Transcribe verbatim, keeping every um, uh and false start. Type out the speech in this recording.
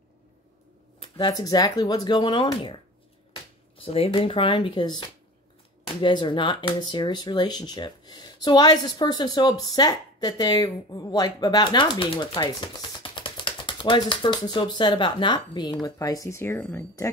That's exactly what's going on here. So they've been crying because you guys are not in a serious relationship. So why is this person so upset that they, like, about not being with Pisces? Why is this person so upset about not being with Pisces here? My deck.